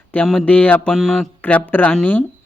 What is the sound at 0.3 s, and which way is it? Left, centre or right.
Speech, left.